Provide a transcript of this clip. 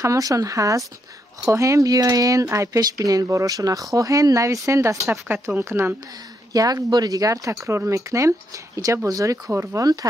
Ҳамошон ҳаст. Хоҳем биёен, ай пеш бинен борошона, хоҳен нависен, доставкатон кунанд. Як бори дигар такрор мекунем, иҷа бозори Корвон.